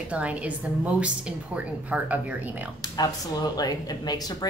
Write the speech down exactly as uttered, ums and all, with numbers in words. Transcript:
Line is the most important part of your email. Absolutely. It makes or breaks.